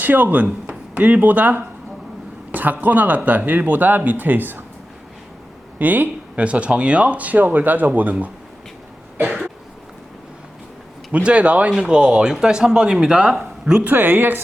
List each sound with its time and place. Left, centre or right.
0.0 s speech: right
5.8 s speech: right
11.1 s speech: centre
13.7 s speech: right